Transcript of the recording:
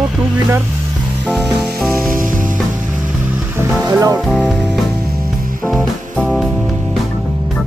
Two wheeler allowed.